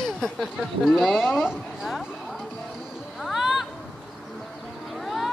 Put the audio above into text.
Ja.